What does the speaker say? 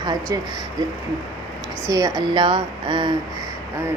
हज से अल्लाह।